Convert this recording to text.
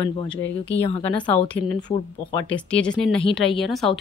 पहुंच गए, क्योंकि यहाँ का ना south Indian food बहुत टेस्टी है। जिसने नहीं ट्राई किया ना साउथ।